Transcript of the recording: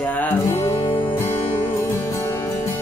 Jauh.